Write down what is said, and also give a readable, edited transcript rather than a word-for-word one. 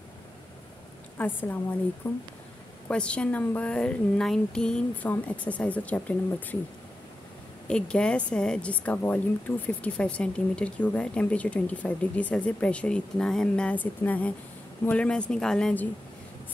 अस्सलाम वालेकुम। Question number 19 from exercise of chapter number 3। एक गैस है जिसका volume 255 centimetre cube है, temperature 25 degree Celsius, pressure इतना है, मैस इतना है, मोलर मैस निकालना है जी।